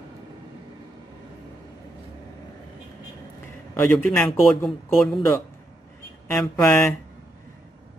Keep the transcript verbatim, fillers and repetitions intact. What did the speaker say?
Rồi dùng chức năng call cũng, call cũng được. em pê.